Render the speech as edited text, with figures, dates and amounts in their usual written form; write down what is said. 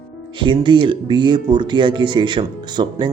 ഹിന്ദിയിൽ BA പൂർത്തിയാക്കിയ ശേഷം സ്വപ്നങ്ങൾ.